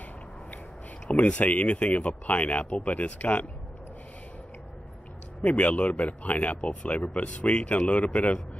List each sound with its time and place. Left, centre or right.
1.0 s speech: left
5.4 s speech: left